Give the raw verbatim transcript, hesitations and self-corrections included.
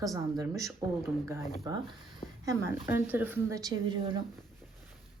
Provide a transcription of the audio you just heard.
Kazandırmış oldum galiba. Hemen ön tarafını da çeviriyorum.